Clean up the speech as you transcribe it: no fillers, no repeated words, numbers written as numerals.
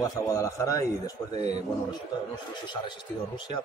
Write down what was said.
A Guadalajara y después de buenos resultados, ¿no? Solo se os ha resistido Rusia.